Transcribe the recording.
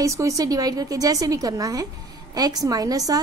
इसको इससे डिवाइड करके जैसे भी करना है, x minus are.